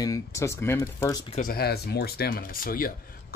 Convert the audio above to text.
Tuskmammoth first because it has more stamina. So yeah,